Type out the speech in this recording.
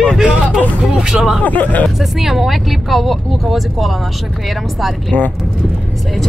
Pokušavam. Sad snimamo ovaj klip kao Luka vozi kola naše, kreiramo stari klip. Sledeće.